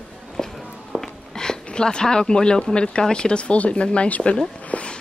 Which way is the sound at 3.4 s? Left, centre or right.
Left.